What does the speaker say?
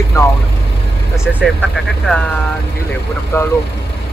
Signal, ta sẽ xem tất cả các dữ liệu của động cơ luôn.